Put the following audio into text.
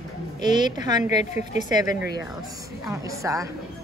857 riyals ang isa.